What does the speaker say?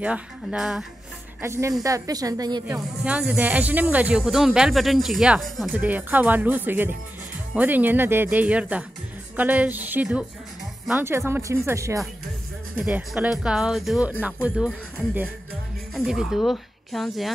ཡ། ད་H&M ད་དཔེ་གཞན་ད་ངས་སྟོན། ཁྱེད་རང་ཚོ་དེ་H&M ག་ཅིག་གོས་ཐུང་བེལ་བ་ཊོན་ཅིག་ཡ། ང་ཚོ་དེ་ཁ་བ་ལུས་བཟོ་རྒྱུ་དེ། འོ་དེ་ཉོས་ན་དེ་དེ་ཡོད་ད། ཀ་ལར་བཞི་འདུག་མང་ཆེ་ཚང་མ་ཁྲིམས་ས་ཤ། དེ་ཀ་ལར་དཀར་པོ་འདུག་ནག་པོ་འདུག་ཨ་འདི་བི་འདུག་ཁྱེད་རང་ཚོ་ཡང་།